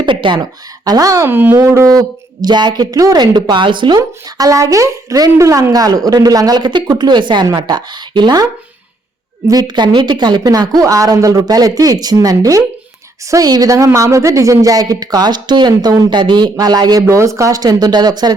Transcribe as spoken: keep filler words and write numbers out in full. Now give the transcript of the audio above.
పెట్టాను. అలా మూడు జాకెట్లు, రెండు పాల్సులు, అలాగే రెండు లంగాలు, రెండు లంగాలకైతే కుట్లు వేసాను అనమాట. ఇలా వీటికన్నిటి కలిపి నాకు ఆరు వందల రూపాయలు అయితే ఇచ్చిందండి. సో ఈ విధంగా మామూలుగా design jacket cost ఎంత ఉంటుంది, అలాగే బ్లౌజ్ కాస్ట్ ఎంత ఉంటుంది ఒకసారి.